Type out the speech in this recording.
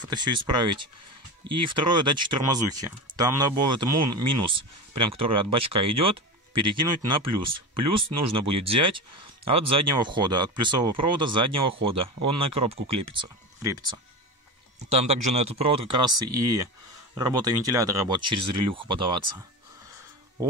Это все исправить. И второе, датчик тормозухи. Там надо было это минус, прям который от бачка идет, перекинуть на плюс. Плюс нужно будет взять от заднего входа, от плюсового провода заднего хода. Он на коробку крепится. Там также на этот провод как раз и работа вентилятора будет через релюху подаваться.